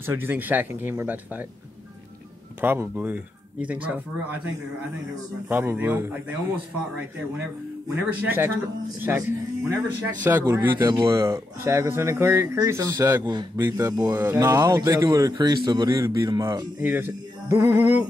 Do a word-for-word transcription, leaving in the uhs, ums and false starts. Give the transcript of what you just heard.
So do you think Shaq and Keem were about to fight? Probably. Bro, You think so? For real, I think they were, I think they were about to Probably. fight. They, like they almost fought right there. Whenever, whenever Shaq, Shaq turned, Shaq, whenever Shaq, Shaq would have beat that boy up. Shaq was gonna crease him. Shaq would beat that boy up. No, I don't think he would have creased him, but he'd have beat him up. He just boo boo boo boo.